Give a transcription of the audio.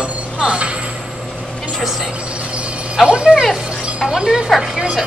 Huh. Interesting. I wonder if our peers at